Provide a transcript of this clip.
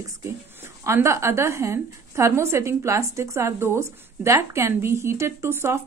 के। On the other hand, thermosetting plastics are those that can be heated to soft.